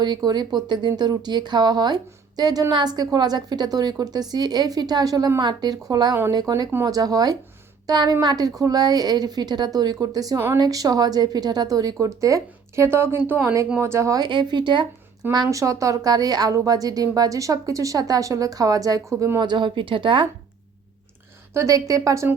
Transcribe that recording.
তৈরি করি, প্রত্যেকদিন তো রুটিয়ে খাওয়া হয়। তো এর জন্য আজকে খোলা যাক পিঠা তৈরি করতেছি। এই পিঠা আসলে মাটির খোলায় অনেক অনেক মজা হয়। তো আমি মাটির খোলায় এই পিঠাটা তৈরি করতেছি। অনেক সহজ এই পিঠাটা তৈরি করতে, খেতেও কিন্তু অনেক মজা হয়। এই পিঠা মাংস, তরকারি, আলু ভাজি, ডিম ভাজি সব কিছুর সাথে আসলে খাওয়া যায়, খুবই মজা হয় পিঠাটা। তো দেখতে পাচ্ছেন।